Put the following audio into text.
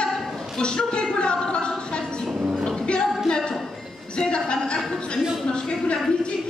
وشنو كيقول هذا الراجل خالتي الكبيرة بناتو زايدة في عام 1912، كيقول لها بنيتي.